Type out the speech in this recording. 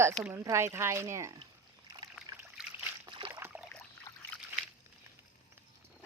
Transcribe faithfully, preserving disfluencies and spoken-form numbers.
สมุนไพรไทยเนี่ย